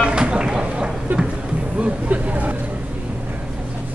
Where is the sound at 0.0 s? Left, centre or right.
Centre.